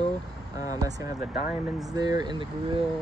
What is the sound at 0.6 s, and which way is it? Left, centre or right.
Vehicle, centre.